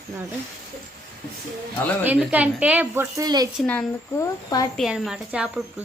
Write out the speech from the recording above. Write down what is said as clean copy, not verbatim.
ఎందుకంటే బుట్టలు తెచ్చినందుకు పార్టీ అనమాట, చేపల పులుసు.